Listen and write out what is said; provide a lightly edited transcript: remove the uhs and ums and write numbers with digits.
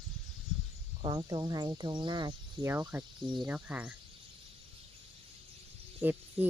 ของทงไฮทงหน้าเขียวขจีเนาะค่ะ FC